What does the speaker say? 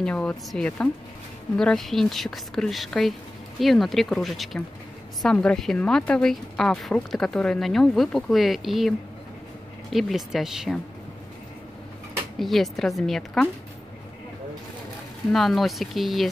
Синего цвета. Графинчик с крышкой и внутри кружечки. Сам графин матовый, а фрукты, которые на нем, выпуклые и блестящие. Есть разметка. На носике есть.